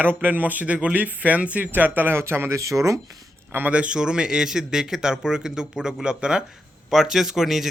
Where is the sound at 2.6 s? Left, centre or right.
Right.